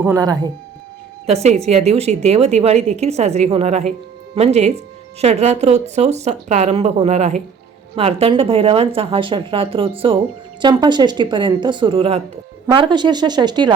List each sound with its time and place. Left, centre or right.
0.0 s speech: centre
1.3 s a woman's voice: right